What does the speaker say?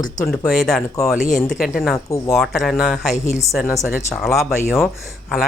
గుర్తుండిపోయేది అనుకోవాలి. ఎందుకంటే నాకు వాటర్ అయినా హై హీల్స్ అయినా సరే చాలా భయం. అలా.